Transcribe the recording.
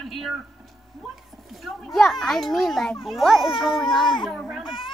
Here? Yeah, I mean, like, what is going on here?